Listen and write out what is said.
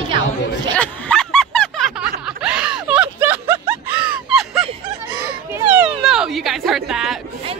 What the? Oh no, you guys heard that.